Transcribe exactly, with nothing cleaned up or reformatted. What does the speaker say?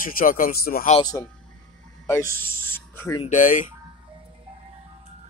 Truck comes to my house on ice cream day.